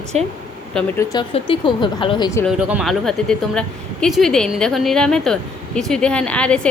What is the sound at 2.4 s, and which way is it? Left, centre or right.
Speech, centre.